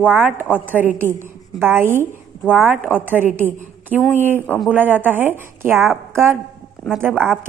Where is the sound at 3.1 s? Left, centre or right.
Right.